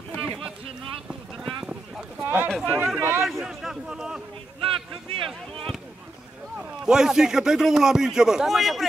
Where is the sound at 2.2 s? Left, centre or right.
Right.